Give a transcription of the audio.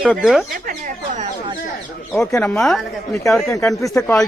వద్దు. ఓకేనమ్మా, మీకు ఎవరికైనా కనిపిస్తే కాల్.